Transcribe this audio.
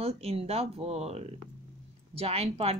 In the world. Joint partner.